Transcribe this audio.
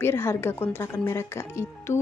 Harga kontrakan mereka itu.